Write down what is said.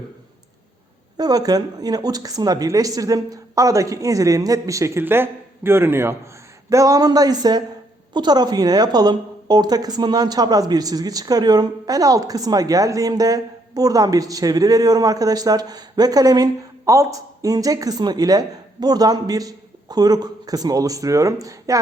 Ve bakın yine uç kısmına birleştirdim. Aradaki inceliğim net bir şekilde görünüyor. Devamında ise bu tarafı yine yapalım. Orta kısmından çapraz bir çizgi çıkarıyorum. En alt kısma geldiğimde buradan bir çeviri veriyorum arkadaşlar. Ve kalemin alt ince kısmı ile buradan bir kuyruk kısmı oluşturuyorum. Yani